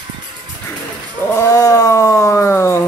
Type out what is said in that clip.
Oh.